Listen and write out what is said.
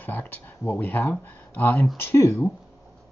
Affect what we have. And two,